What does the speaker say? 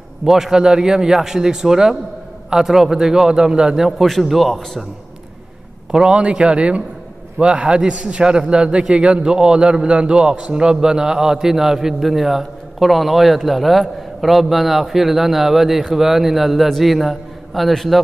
Boshqalarga ham yaxshilik so'rab, atrofidagi odamlarni ham qo'shib duo qilsin. Qur'oni Karim va hadis shariflarda kelgan duolar bilan duo qilsin. Robbana atina fid dunya, Qur'on oyatlari, Robbana ighfir lana va li ikhvanina allazina, ana shular.